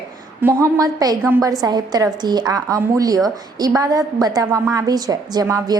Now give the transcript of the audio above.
મોહમ્મદ પૈગંબર સાહેબ તરફથી આ અમૂલ્ય ઇબાદત બતાવવામાં આવી છે, જેમાં.